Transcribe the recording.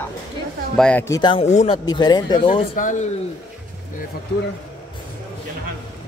Vaya, aquí están una diferente, dos. Total de factura.